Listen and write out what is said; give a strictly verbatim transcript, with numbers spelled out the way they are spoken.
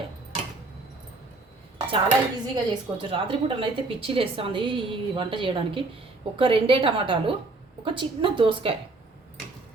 చాలా ఈజీగా చేసుకోవచ్చు. రాత్రిపూటనైతే పిచ్చి లేస్తుంది ఈ వంట చేయడానికి. ఒక రెండే టమాటాలు, ఒక చిన్న దోసకాయ.